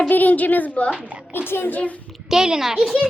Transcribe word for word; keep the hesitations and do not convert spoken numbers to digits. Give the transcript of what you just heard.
Birincimiz bu. İkinci. Gelin artık. İkinci.